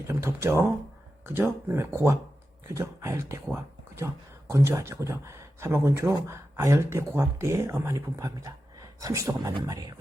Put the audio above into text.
좀 덥죠? 그죠? 그다음에 고압, 그죠? 아열대 고압, 그죠? 건조하죠, 그죠? 사막은 주로 아열대 고압대에 많이 분포합니다. 30도가 맞는 말이에요.